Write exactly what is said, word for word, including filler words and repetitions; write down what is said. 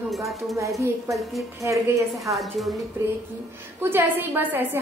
होगा। तो मैं भी एक पल के लिए ठहर गई, ऐसे हाथ जोड़ ली, प्रे की, कुछ ऐसे ही बस ऐसे।